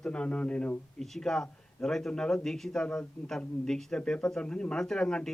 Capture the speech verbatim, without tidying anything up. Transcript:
నేను ఇషిక ఎవరైతే ఉన్నారో దీక్షిత తరపు దీక్షిత పేపర్ తరపు నుంచి మన తెలంగాణ.